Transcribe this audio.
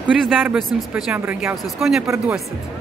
Kuris darbas jums pačiam brangiausias? Ko neparduosit?